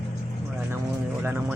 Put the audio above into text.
Wala nang.